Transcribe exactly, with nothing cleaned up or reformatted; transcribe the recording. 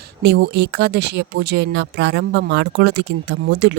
ನೀವು ಏಕಾದಶಿಯ ಪೂಜೆಯನ್ನು ಪ್ರಾರಂಭ ಮಾಡ್ಕೊಳ್ಳೋದಕ್ಕಿಂತ ಮೊದಲು.